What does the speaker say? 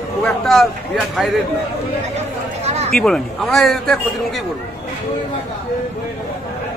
খুব একটা বিরাট high rate না। কি বলবেন? আমরা এতে ক্ষতির মুখেই পড়বো।